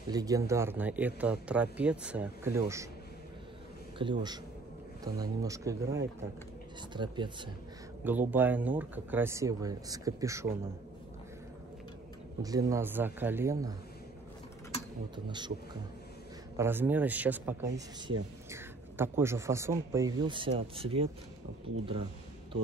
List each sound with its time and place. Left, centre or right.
0.1 s speech: centre
4.0 s speech: centre
8.0 s speech: centre
12.4 s speech: centre
15.1 s speech: centre